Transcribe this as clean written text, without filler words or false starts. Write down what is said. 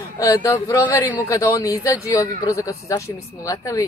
Da proverimo kada oni izađu i ovi brzo kad su izašli mi smo uleteli.